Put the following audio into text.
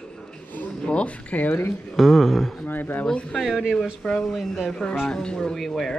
Wolf, coyote. I'm really bad with Wolf coyote was probably in the first room where we were.